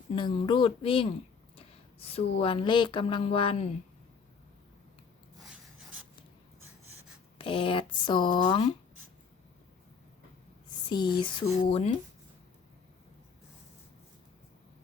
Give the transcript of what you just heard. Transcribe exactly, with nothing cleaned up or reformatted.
หนึ่งรูดวิ่ง ส่วนเลขกำลังวัน แปดสอง สี่ศูนย์